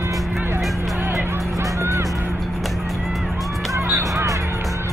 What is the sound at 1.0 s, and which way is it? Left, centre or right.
Music, right.